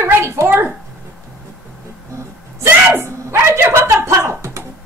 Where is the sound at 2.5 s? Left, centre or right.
Right.